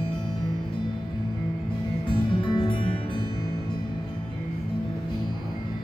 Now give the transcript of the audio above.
(no speech)